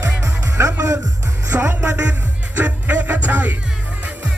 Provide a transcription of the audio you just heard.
น้ำเงินสองแผ่นดินสิทธิเอกชัย